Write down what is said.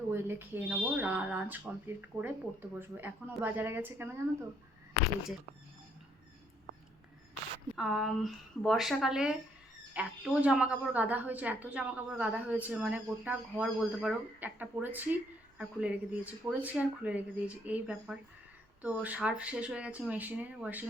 ও এলে খেয়ে নেবো, লাঞ্চ কমপ্লিট করে পড়তে বসবো। এখনও বাজারে গেছে কেন জানো তো? এই যে বর্ষাকালে এত জামা কাপড় গাদা হয়েছে, এত জামা কাপড় গাদা হয়েছে, মানে গোটা ঘর বলতে পারো। একটা পরেছি আর খুলে রেখে দিয়েছি, পরেছি আর খুলে রেখে দিয়েছি, এই ব্যাপার। তো সার্ফ শেষ হয়ে গেছে মেশিনের, ওয়াশিং।